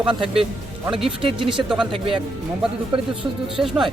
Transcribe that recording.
দোকান থাকবে, অনেক গিফটের জিনিসের দোকান থাকবে। এক মোমবাতি ধূপকাঠি তো শুধু শেষ নয়।